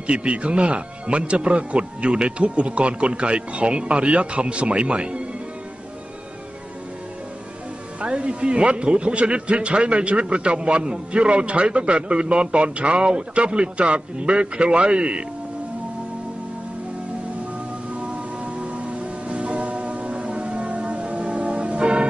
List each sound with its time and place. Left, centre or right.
0.0 s a man's voice: right
8.0 s a man's voice: right
17.9 s music: right